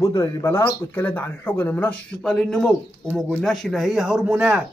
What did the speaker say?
بودرة للبلاط، واتكلمنا عن الحقن المنشطة للنمو، وما قلناش ان هي هرمونات.